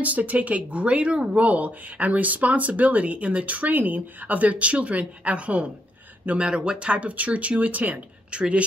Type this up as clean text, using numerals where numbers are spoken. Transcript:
To take a greater role and responsibility in the training of their children at home. No matter what type of church you attend, traditional.